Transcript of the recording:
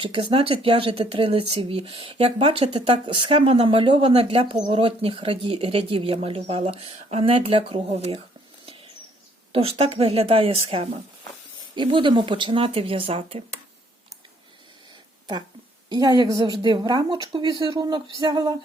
Значить, в'яжете три лицеві. Як бачите, так схема намальована для поворотних рядів я малювала, а не для кругових. Тож так виглядає схема. І будемо починати в'язати. Так, я, як завжди, в рамочку візерунок взяла.